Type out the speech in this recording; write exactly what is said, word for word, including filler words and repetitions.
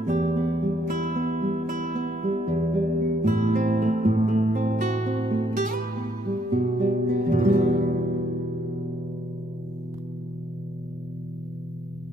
(no speech)